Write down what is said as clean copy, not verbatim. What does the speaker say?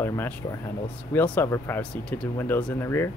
Color match door handles. We also have our privacy tinted windows in the rear.